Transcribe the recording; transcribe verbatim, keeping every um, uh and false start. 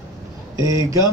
גם.